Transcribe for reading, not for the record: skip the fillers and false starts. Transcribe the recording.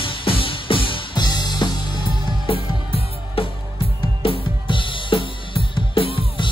(no speech)